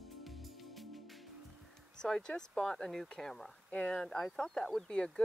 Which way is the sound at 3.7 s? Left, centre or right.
Centre.